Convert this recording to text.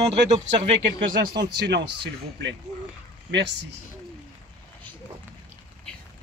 Demanderai d'observer quelques instants de silence, s'il vous plaît. Merci.